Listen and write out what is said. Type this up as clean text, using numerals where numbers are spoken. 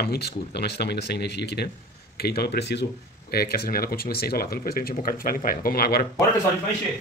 Muito escuro. Então nós estamos ainda sem energia aqui dentro, ok? Então eu preciso que essa janela continue sem isolar. Então depois que a gente rebocar, a gente vai limpar ela. Vamos lá agora. Bora, pessoal, a gente vai encher.